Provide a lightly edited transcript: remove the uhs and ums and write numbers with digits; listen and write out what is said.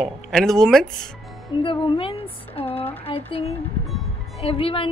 And in the women's? In the women's, I think everyone.